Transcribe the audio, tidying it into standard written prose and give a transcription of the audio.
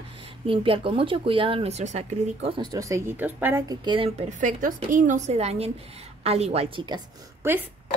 Limpiar con mucho cuidado nuestros acrílicos, nuestros sellitos, para que queden perfectos y no se dañen al igual, chicas. Pues.